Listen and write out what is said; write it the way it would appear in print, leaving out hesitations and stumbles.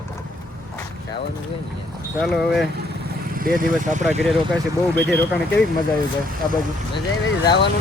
જવાનું હોય ને યાર. ચાલો, હવે 2 દિવસ આપણા ઘરે રોકાશે. બહુ બધે રોકાણ, કેવી મજા આવી ભાઈ આ બાજુ? મજા આવી, જવાનું.